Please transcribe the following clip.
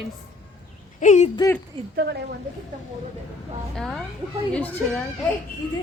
ಏ, ಇದ್ದು ಇತ್ತಗಳೇ, ಒಂದಕ್ಕಿಂತ ಮೂರು. ಎಷ್ಟು ಚೆನ್ನಾಗಿ. ಇದು.